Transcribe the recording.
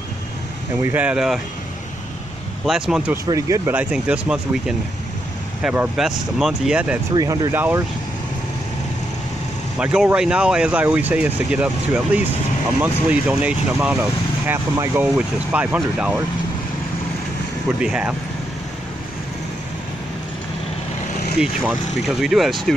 And we've had, last month was pretty good, but I think this month we can have our best month yet at $300. My goal right now, as I always say, is to get up to at least a monthly donation amount of half of my goal, which is $500, would be half each month, because we do have students.